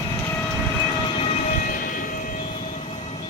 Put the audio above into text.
(no speech)